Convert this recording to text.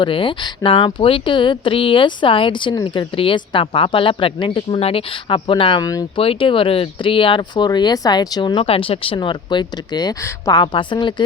நான் போயிட்டு 3 இயர்ஸ் ஆயிடுச்சுன்னு நினைக்கிறேன். 3 இயர்ஸ் தான். பாப்பாலாம் ப்ரெக்னென்ட்டுக்கு முன்னாடி அப்போது நான் போயிட்டு ஒரு 3 or 4 years ஆயிடுச்சு. இன்னும் கன்ஸ்ட்ரக்ஷன் ஒர்க் போயிட்டுருக்கு. பசங்களுக்கு.